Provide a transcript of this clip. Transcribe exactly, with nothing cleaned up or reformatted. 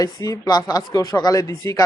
Plus আজকেও সকালে দিছি।